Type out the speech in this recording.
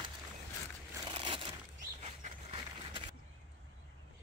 (no speech)